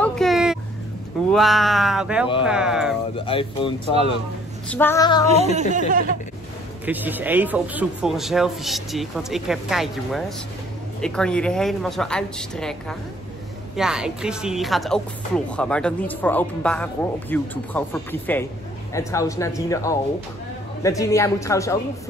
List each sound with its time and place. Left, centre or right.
0.0 s a sound: centre
1.3 s speech: centre
3.3 s a man's voice: centre
4.6 s a man's voice: centre
5.3 s speech: right
6.9 s a man's voice: centre